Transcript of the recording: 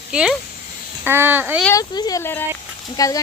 అయ్యో చూసేలేరా. ఇంకా.